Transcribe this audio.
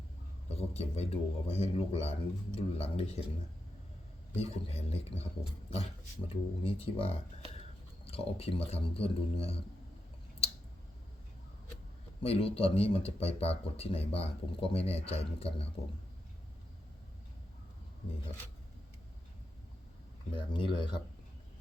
แล้วก็เก็บไว้ดูเอาไว้ให้ลูกหลานรุ่นหลังได้เห็นนะ นี่ขุนแผนเล็กนะครับผมนะมาดูนี้ที่ว่า เขาเอาพิมพ์มาทำเพื่อนดูเนื้อครับ ไม่รู้ตอนนี้มันจะไปปรากฏที่ไหนบ้าง ผมก็ไม่แน่ใจเหมือนกันนะครับผม นี่ครับ แบบนี้เลยครับ